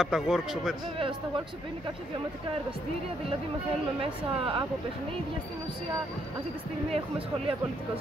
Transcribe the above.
Από τα workshop, έτσι. Βεβαίως, τα workshop είναι κάποια βιωματικά εργαστήρια, δηλαδή μαθαίνουμε μέσα από παιχνίδια. Στην ουσία, αυτή τη στιγμή έχουμε σχολεία πολιτικός.